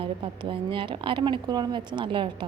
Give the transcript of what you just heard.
ഒരു 10-15 അരമണിക്കൂറോളം വെച്ച് നല്ല കേട്ടോ.